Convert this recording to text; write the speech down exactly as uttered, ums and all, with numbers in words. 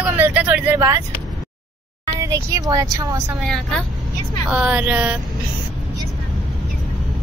मिलते हैं थोड़ी देर बाद। देखिए बहुत अच्छा मौसम है यहाँ का। और।